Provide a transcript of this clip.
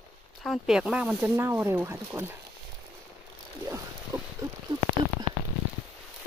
ถ้ามันเปียกมากมันจะเน่าเร็วค่ะทุกคน เดี๋ยวอึบอึบอึบอึบ